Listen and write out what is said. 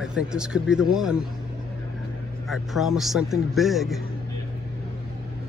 I think this could be the one. I promised something big.